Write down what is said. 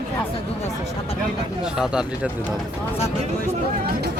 আছে, দুধ আছে, 7-8 লিটার দুধ আছে। 7-8 লিটার দুধ হবে। 4 দাঁত বয়স তো।